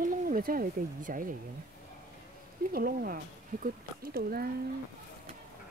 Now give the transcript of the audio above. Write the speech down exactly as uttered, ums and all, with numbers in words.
窿係咪真係佢隻耳仔嚟嘅？呢個窿啊？佢個呢度咧。